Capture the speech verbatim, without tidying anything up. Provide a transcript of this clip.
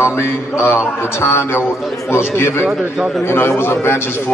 I mean, uh, the time that was given, you know, it was advantage for.